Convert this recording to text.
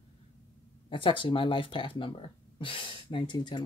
That's actually my life path number, 1910.